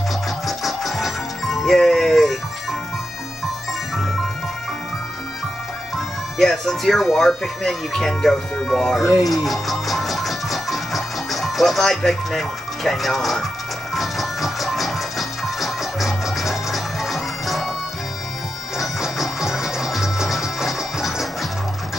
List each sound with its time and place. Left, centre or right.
0.5 s music: centre
5.9 s speech: centre
9.0 s music: centre
18.8 s music: centre